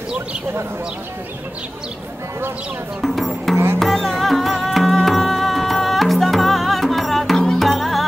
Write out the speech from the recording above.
Έλα στα μάρμαρα του.